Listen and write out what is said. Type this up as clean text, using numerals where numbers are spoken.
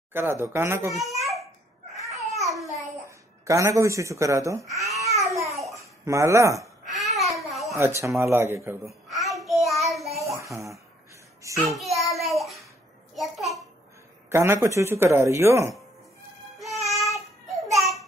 करा दो कान्हा को भी, कान्हा को भी चूचू करा दो। माला, अच्छा माला आगे कर दो। हाँ, कान्हा को चूचू करा रही हो।